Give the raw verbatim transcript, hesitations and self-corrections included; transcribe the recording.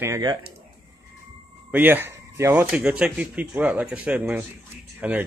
I got. But yeah, if y'all want to, go check these people out. Like I said, man. And they're